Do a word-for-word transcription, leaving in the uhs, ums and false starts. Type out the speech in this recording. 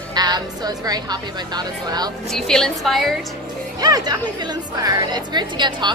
Um, so I was very happy about that as well. Do you feel inspired? Yeah, I definitely feel inspired. It's great to get talking.